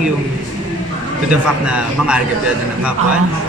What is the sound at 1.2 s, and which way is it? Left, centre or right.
Speech, centre.